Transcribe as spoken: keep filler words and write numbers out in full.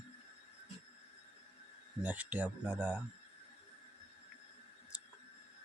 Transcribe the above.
নেক্সটে আপনারা।